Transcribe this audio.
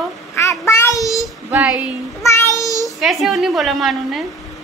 Bye bye. Bye. कैसे हो नहीं बोला मानू ने?